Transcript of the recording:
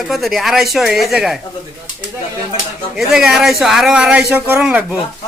কত রে? 250 এই জায়গায়, এই জায়গায় 250, আরো 250 করন লাগবো।